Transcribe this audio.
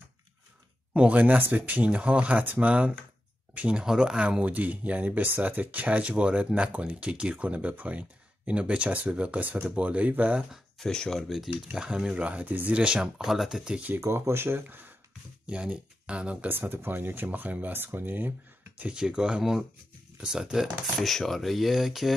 موقع نصب پین ها حتما پین ها رو عمودی، یعنی به صورت کج وارد نکنید که گیر کنه به پایین. اینو بچسبه به قسمت بالایی و فشار بدید به همین راحتی. زیرش هم حالت تکیهگاه باشه، یعنی الان قسمت پایینی که می‌خوایم وصل کنیم تکیهگاهمون به صورت فشاره که.